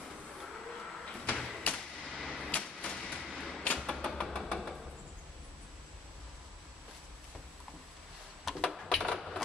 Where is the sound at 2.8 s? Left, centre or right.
Centre.